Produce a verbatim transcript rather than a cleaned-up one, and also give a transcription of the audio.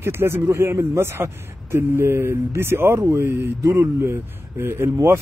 لازم يروح يعمل مسحه ال PCR ويدوا له الموافقة.